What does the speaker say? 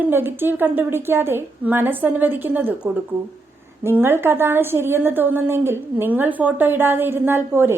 Negative കണ്ടുപിടിക്കാതെ മനസ്സനുവദിക്കുന്നത് കൊടുക്കൂ. നിങ്ങൾക്കതാണ് ശരിയെന്ന് തോന്നുന്നെങ്കിൽ നിങ്ങൾ ഫോട്ടോ ഇടാതെ ഇരുന്നാൽ പോരെ.